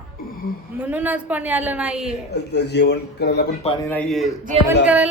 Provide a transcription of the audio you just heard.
म्हणून आज पाणी आलं नाहीये. आता जेवण करायला पण पाणी नाहीये. जेवण करायला.